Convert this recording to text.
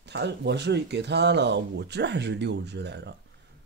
我是给他了5只还是6只来着？